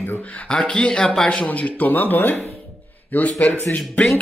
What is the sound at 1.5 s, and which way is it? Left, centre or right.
Speech, left.